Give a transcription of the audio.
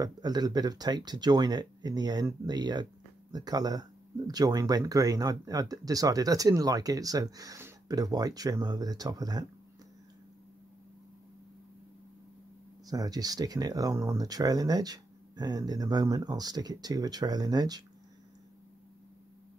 A little bit of tape to join it in the end. The colour join went green. I decided I didn't like it, so a bit of white trim over the top of that. So just sticking it along on the trailing edge, and in a moment I'll stick it to the trailing edge.